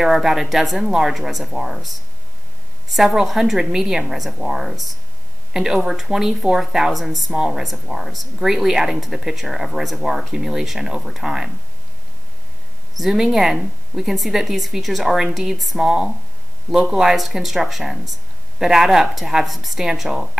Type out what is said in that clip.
There are about a dozen large reservoirs, several hundred medium reservoirs, and over 24,000 small reservoirs, greatly adding to the picture of reservoir accumulation over time. Zooming in, we can see that these features are indeed small, localized constructions, but add up to have substantial